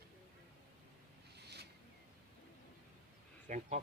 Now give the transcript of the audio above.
เสียงเคาะ